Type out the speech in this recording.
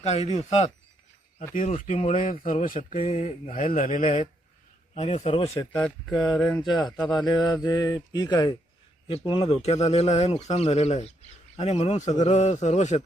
काही दिवसात अतिवृष्टीमुळे सर्व शेतकरी घायल झालेले आहेत आणि सर्व शेतकऱ्यांच्या हातात आलेलं जे पीक आहे हे पूर्ण धोक्यात आलेलं आहे, नुकसान झालेलं आहे आणि म्हणून सर्व.